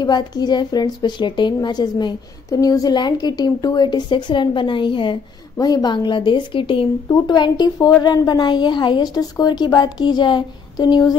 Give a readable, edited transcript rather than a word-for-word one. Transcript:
बात की जाए फ्रेंड्स पिछले 10 मैचेस में तो न्यूजीलैंड की टीम 286 रन बनाई है, वहीं बांग्लादेश की टीम 224 रन बनाई है। हाईएस्ट स्कोर की बात की जाए तो।